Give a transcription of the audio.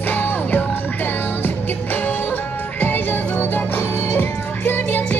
Going down, 쉽게 또 deja vu 같이.